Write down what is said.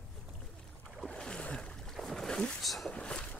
Oops.